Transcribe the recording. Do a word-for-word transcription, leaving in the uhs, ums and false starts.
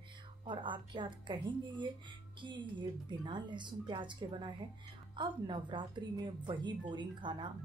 और आप क्या कहेंगे ये कि ये बिना लहसुन प्याज के बना है। अब नवरात्रि में वही बोरिंग खाना।